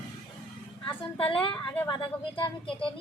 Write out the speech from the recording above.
আসুন তাহলে আগে বাঁধাকপিটা আমি কেটে নিই।